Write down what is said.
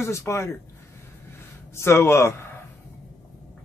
There's a spider. So,